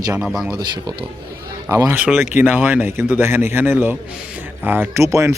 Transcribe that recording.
জানা বাংলাদেশে কত। আমার আসলে কিনা হয় নাই, কিন্তু দেখেন এখানে এলো 2.